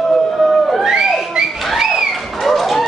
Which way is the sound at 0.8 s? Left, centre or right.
Centre.